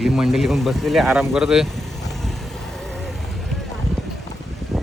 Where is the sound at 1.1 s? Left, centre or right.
Centre.